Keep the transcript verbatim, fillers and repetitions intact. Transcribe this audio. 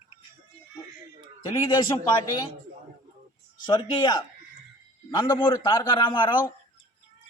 Telugu Desam party స్వర్గీయ నందమూరి తారక రామారావు.